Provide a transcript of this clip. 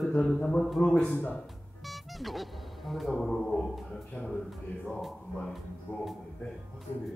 들었는데 한번 들어보겠습니다. 상대적으로 다른 피아노를 비해서 건반이 좀 무거운 편인데 학생들이.